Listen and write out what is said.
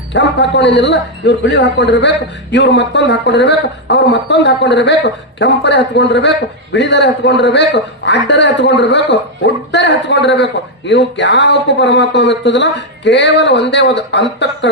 ಕೆಂಪು ಹಾಕೊಂಡಿನಿಲ್ಲ, ಇವ್ರು ಬಿಳಿ ಹಾಕೊಂಡಿರ್ಬೇಕು, ಇವ್ರು ಮತ್ತೊಂದು ಹಾಕೊಂಡಿರ್ಬೇಕು, ಅವ್ರು ಮತ್ತೊಂದು ಹಾಕೊಂಡಿರ್ಬೇಕು, ಕೆಂಪರೆ ಹಚ್ಕೊಂಡಿರ್ಬೇಕು, ಬಿಳಿದರೆ ಹಚ್ಕೊಂಡಿರ್ಬೇಕು, ಅಡ್ಡರೆ ಹಚ್ಕೊಂಡಿರ್ಬೇಕು, ಉಡ್ಡರೆ ಹಚ್ಕೊಂಡಿರ್ಬೇಕು. ಇವಕ್ಕೆ ಯಾವಕ್ಕೂ ಪರಮಾತ್ಮ ಮೆಚ್ಚುದಿಲ್ಲ. ಕೇವಲ ಒಂದೇ ಒಂದು ಅಂತಃಕರಣ.